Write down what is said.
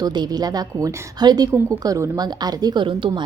तो देवीला दाखवून हळदी कुंकू करून मग आरती करून तुम्हाला.